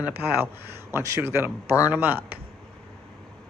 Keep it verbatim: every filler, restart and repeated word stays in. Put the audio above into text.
In a pile like she was gonna burn 'em up.